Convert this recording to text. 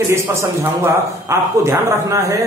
Base पर समझाऊंगा। आपको ध्यान रखना है।